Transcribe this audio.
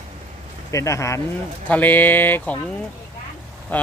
เป็นอาหารทะเลของ